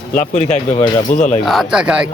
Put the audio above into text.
লাভ করি খাক ব্যাপারটা বোঝা লাগবে। আচ্ছা খাই।